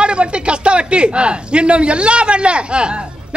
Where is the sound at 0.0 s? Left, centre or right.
Right.